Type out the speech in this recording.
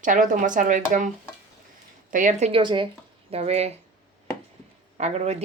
ચાલો, તો મસાલો એકદમ તૈયાર થઈ ગયો છે. તો હવે આગળ વધી.